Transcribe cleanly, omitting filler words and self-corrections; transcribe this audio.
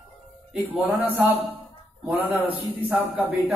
एक मौलाना साहब, मौलाना रशीदी साहब का बेटा।